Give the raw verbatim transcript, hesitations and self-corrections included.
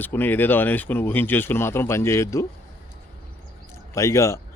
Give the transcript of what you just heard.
చేసుకుని ఏదేదో అనేసుకుని ఊహించేసుకుని మాత్రం పని చేయొద్దు. పైగా.